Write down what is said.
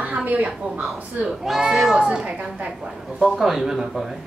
他没有养过猫，所以我是才刚带过来。我报告有没有拿过来？